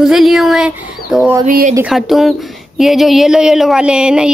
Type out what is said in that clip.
लिए हुए हैं। तो अभी ये दिखाता हूँ, ये जो येलो येलो वाले हैं ना।